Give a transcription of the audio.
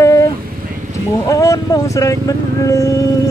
ឈ្មោះអូនបងស្រែកមិនលឺ។